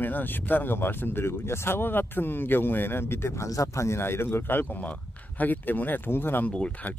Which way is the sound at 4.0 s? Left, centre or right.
Left.